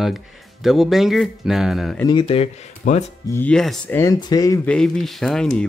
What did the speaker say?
Double banger? Nah, ending it there. But yes, Entei baby shiny.